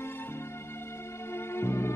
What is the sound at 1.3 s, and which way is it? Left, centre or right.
Music, left.